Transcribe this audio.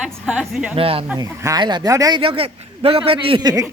รักษาเสียง แม่นหายแล้วเดี๋ยวก็เป็นอีก